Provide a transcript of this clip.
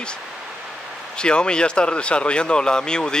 Xiaomi ya está desarrollando la MIUI.